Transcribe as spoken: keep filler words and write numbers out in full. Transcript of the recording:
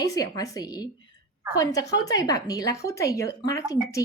เสียภาษี คนจะเข้าใจแบบนี้และเข้าใจเยอะมากจริงๆ